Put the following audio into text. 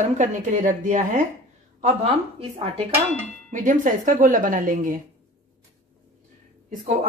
गर्म करने के लिए रख दिया है। अब हम इस आटे का मीडियम साइज का गोला बना लेंगे। इसको